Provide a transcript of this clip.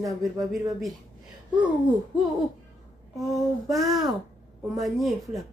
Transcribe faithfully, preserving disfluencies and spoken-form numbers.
Babiri babiri babiri. Obao omanye nfula.